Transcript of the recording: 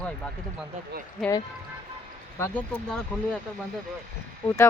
હોય, બાકી તો બંધ જ હોય. હે. બાકી કોક દાડો ખુલ્લું હોય, બંધ જ હોય. ઉતા.